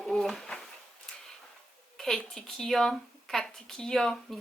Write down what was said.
U Katie Kio, Katy Kio, nigdy.